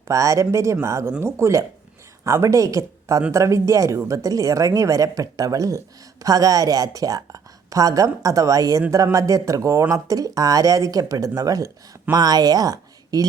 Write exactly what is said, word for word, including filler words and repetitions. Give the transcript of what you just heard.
പാരമ്പര്യമാകുന്നു കുലം. അവിടേക്ക് തന്ത്രവിദ്യാരൂപത്തിൽ ഇറങ്ങി വരപ്പെട്ടവൾ ഭഗാരാധ്യ, ഭഗം അഥവാ യന്ത്രമധ്യ ത്രികോണത്തിൽ ആരാധിക്കപ്പെടുന്നവൾ മായ.